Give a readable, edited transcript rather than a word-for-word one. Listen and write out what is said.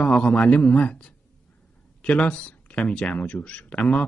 آقا معلم اومد. کلاس کمی جمع و جور شد، اما.